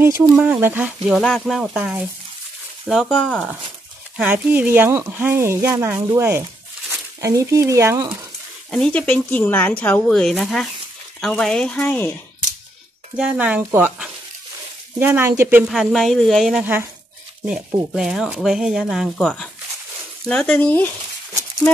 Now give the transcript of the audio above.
ให้ชุ่มมากนะคะ เดี๋ยวรากเน่าตาย แล้วก็ หาพี่เลี้ยงให้ย่านางด้วย อันนี้พี่เลี้ยง อันนี้จะเป็นกิ่งหนานเฉาเหวยนะคะ เอาไว้ให้ ย่านางเกาะ ย่านางจะเป็นพันไม้เลื้อยนะคะ เนี่ยปลูกแล้วไว้ให้ย่านางเกาะ แล้วตอนนี้ แม่